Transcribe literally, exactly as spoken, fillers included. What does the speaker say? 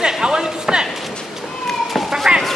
Snap. I want you to snap.